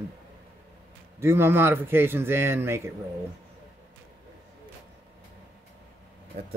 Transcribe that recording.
Do my modifications and make it roll. At